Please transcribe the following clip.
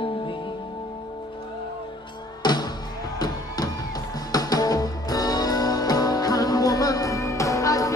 Me. Kind woman, I